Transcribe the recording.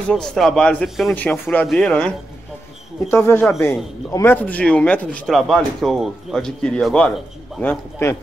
Os outros trabalhos aí, porque eu não tinha furadeira, né? Então veja bem, o método de trabalho que eu adquiri agora, né, pouco tempo.